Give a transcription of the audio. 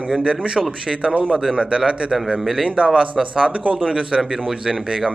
Gönderilmiş olup şeytan olmadığına delalet eden ve meleğin davasına sadık olduğunu gösteren bir mucizenin peygamber.